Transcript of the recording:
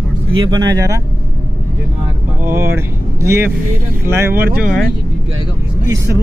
ये बनाया जा रहा। और ये फ्लाईओवर जो है इस।